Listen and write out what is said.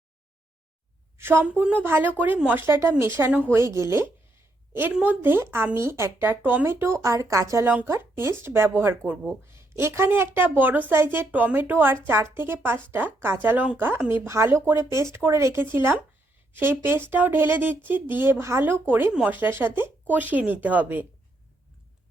সম্পূর্ণ ভালো করে মশলাটা মেশানো হয়ে গেলে এর মধ্যে আমি একটা টমেটো আর কাঁচা লঙ্কার পেস্ট ব্যবহার করব। এখানে একটা বড় সাইজের টমেটো আর 4 থেকে 5টা কাঁচা লঙ্কা আমি ভালো করে পেস্ট করে রেখেছিলাম, সেই পেস্টটাও ঢেলে দিচ্ছি। দিয়ে ভালো করে মশলার সাথে কষিয়ে নিতে হবে।